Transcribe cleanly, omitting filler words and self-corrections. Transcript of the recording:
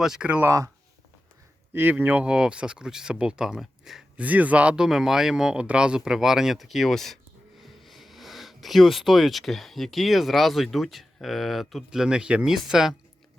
Крила, і в нього все скручується болтами. Зізаду ми маємо одразу приварені такі ось стоючки, які зразу йдуть. Тут для них є місце.